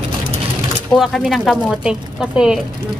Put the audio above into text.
Kuha kami ng kamote kasi.